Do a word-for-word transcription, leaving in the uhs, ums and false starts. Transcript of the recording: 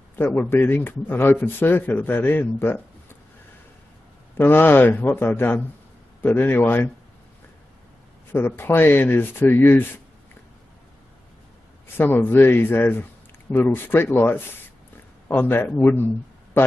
That would be an, an open circuit at that end, but don't know what they've done. But anyway, so the plan is to use some of these as little street lights on that wooden